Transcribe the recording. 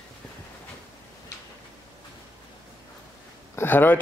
How do I